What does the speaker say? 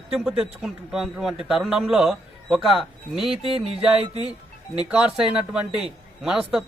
గుర్తింపు తెచ్చుకుంటున్నటువంటి తరుణంలో ఒక నీతి నిజాయితీ నికార్సైనటువంటి మనస్తత్వం.